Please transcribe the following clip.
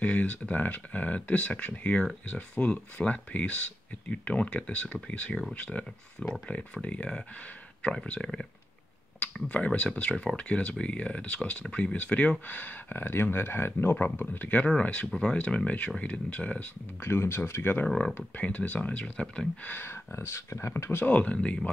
is that this section here is a full flat piece. You don't get this little piece here, which is the floor plate for the driver's area. Very, very simple, straightforward kit, as we discussed in a previous video. The young lad had no problem putting it together. I supervised him and made sure he didn't glue himself together or put paint in his eyes or that type of thing, as can happen to us all in the